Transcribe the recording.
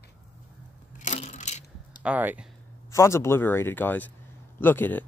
Alright, phone's obliterated, guys. Look at it.